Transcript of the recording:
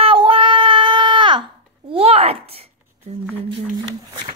Wow! What? Dun, dun, dun, dun.